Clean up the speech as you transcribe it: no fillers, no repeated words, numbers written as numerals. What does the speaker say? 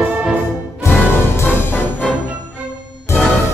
(no speech)